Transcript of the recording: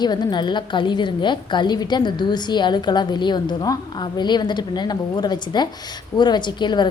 வந்து நல்லா கழுவிடுங்க. கழுவிட்டு அந்த தூசி அழுக்கெல்லாம் வெளியே வந்துடும். வெளியே வந்துட்டு பின்னாடி நம்ம ஊற வச்ச கேழ்வரகு.